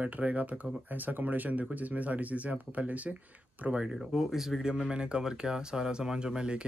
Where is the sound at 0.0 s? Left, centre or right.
Right.